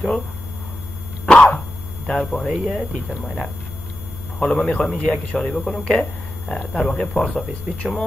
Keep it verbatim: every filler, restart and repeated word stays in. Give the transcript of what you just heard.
درباره determiner. حالا ما می‌خوایم اینجا یک اشاره بکنم که در واقع parts of speech ما.